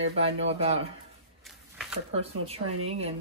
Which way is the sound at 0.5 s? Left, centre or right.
Centre.